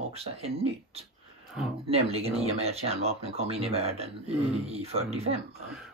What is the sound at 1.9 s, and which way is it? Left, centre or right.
Speech, centre.